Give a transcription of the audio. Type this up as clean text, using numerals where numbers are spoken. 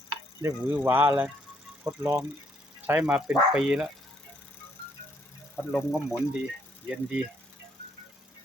ได้หวือหวาอะไร ทดลองใช้มาเป็นปีแล้ว พัดลมก็หมุนดี เย็นดี